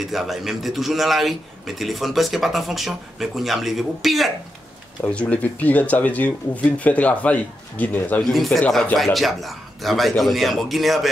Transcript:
Travay. Men m te toujou nan lari, men telefòn prèske pa t an fonksyon, men kounye a m leve pou pi rèd. Sa vle di ou leve pi rèd, sa vle di ou vin fè travay Ginen. Sa vle di ou vin fè travay dyab la. Travay Ginen an, bon, Ginen an.